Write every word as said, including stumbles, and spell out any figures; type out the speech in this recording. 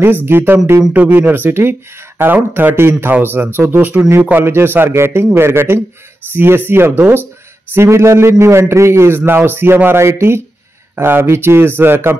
Is Gitam deemed to be university, around thirteen thousand. So those two new colleges are getting, we are getting C S E of those. Similarly, new entry is now C M R I T, uh, which is uh,